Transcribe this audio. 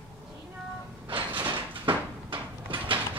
Gino!